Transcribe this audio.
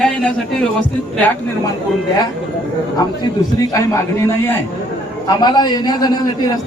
येण्यासाठी व्यवस्थित ट्रॅक निर्माण करून द्या. आमची दुसरी काही मागणी नाही आहे. आम्हाला येण्या जाण्यासाठी रस्ता.